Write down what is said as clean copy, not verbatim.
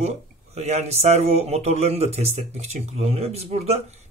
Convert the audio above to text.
Bu yani servo motorlarını da test etmek için kullanılıyor. Biz burada